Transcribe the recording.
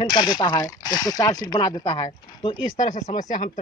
कर देता है, उसको चार्जशीट बना देता है। तो इस तरह से समस्या हम।